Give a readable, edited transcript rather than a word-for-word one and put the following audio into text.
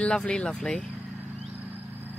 Lovely, lovely.